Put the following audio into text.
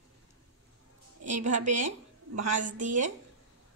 এইভাবে ভাঁজ দিয়ে।